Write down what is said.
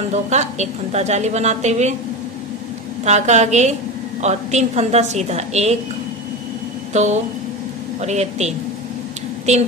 फंदों का एक फंदा जाली बनाते हुए धागा आगे और 3 फंदा सीधा, 1 2 और ये 3, 3।